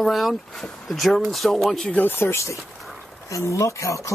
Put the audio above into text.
Around, the Germans don't want you to go thirsty. And look how clean.